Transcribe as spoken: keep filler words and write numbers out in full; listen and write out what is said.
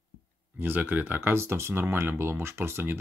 Не закрыто. Оказывается, там все нормально было, может, просто не.